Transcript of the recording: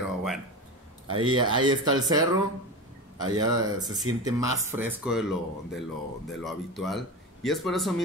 Bueno, ahí está el cerro. Allá se siente más fresco de lo habitual. Y es por eso mismo.